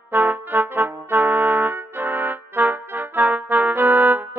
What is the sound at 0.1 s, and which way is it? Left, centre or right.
Brass instrument, right.